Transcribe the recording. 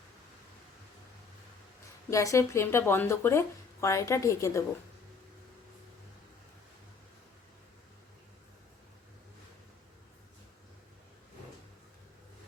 গ্যাসের ফ্লেমটা বন্ধ করে কড়াইটা ঢেকে দেবো।